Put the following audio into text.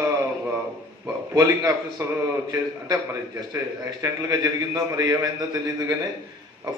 Polling officer అంటే మరి just యాక్సిడెంటల్గా జరిగిందో మరి ఏమైందో తెలియదు కానీ.